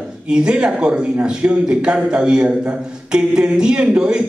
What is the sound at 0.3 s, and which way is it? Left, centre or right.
A man's voice, centre.